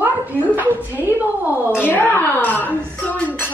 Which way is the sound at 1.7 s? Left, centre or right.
Left.